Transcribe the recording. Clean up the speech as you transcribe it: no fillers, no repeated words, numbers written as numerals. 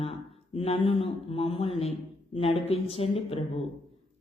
నన్నును మమ్మల్ని నడిపించండి ప్రభు.